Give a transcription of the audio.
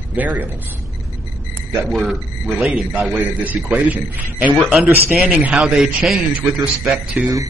variables that we're relating by way of this equation. And we're understanding how they change with respect to